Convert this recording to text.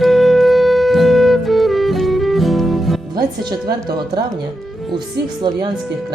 24 травня у всіх слов'янських